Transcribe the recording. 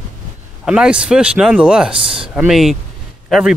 A nice fish nonetheless. I mean, every